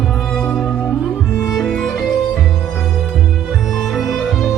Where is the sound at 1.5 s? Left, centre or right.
Centre.